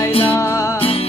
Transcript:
(no speech)